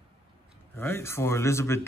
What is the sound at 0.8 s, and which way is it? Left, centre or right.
Speech, centre.